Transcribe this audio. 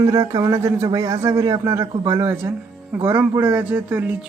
বন্ধুরা, কেমন আছেন সবাই? আশা করি আপনারা খুব ভালো আছেন। গরম পড়ে গেছে, তো লিচু।